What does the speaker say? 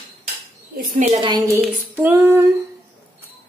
इसमें लगाएंगे स्पून।